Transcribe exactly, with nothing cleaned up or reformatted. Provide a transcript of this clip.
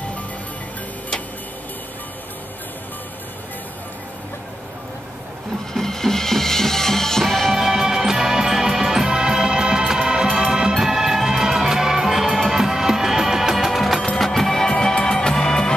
(no speech)